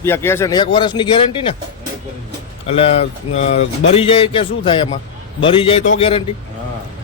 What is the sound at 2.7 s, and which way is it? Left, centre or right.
A man's voice, centre.